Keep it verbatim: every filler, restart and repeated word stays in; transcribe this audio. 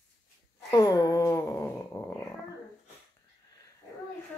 Oh. It really hurts.